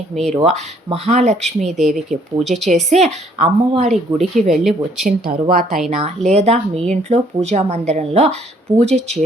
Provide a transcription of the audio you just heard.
మీరు మహాలక్ష్మీదేవికి పూజ చేసి అమ్మవారి గుడికి వెళ్ళి వచ్చిన తరువాత అయినా లేదా మీ ఇంట్లో పూజా మందిరంలో పూజ.